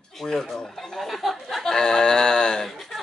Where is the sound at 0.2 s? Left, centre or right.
Centre.